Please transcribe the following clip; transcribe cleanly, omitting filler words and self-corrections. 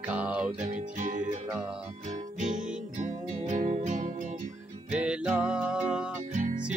Cacao de mi tierra, vino de la.